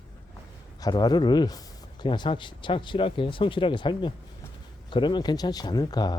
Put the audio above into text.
하루하루를 그냥 착실하게 성실하게 살면 그러면 괜찮지 않을까.